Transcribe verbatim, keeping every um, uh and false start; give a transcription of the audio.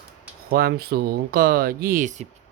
ความสูงก็ ยี่สิบ